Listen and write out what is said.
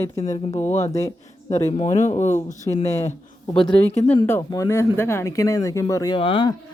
ഇരിക്കുമ്പോൾ ഓ അതെ എന്ന് പറയും. മോന് പിന്നെ ഉപദ്രവിക്കുന്നുണ്ടോ, മോന് എന്താ കാണിക്കണേന്ന് ചോദിക്കുമ്പോൾ പറയും ആ.